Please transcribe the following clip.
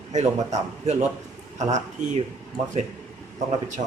ให้ลงมาต่ำเพื่อลดภาระที่ MOSFET ต้องรับผิดชอบ